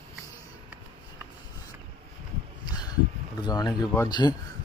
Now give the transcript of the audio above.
और जाने के बाद ही।